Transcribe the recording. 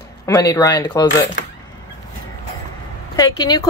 I'm gonna need Ryan to close it. Hey, can you close?